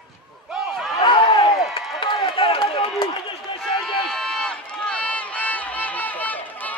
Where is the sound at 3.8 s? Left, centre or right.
Centre.